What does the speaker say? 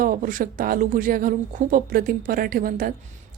वापरू शकता. आलू भुजिया घालून खूप अप्रतिम पराठे बनतात.